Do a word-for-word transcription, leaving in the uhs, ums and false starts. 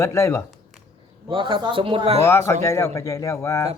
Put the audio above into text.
บิดเลยบ่ บ่ครับสมมุติว่า บ่เข้าใจแล้วเข้าใจแล้วว่า ครับ